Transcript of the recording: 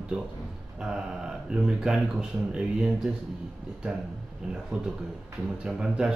A lo mecánico son evidentes y están en la foto que se muestra en pantalla.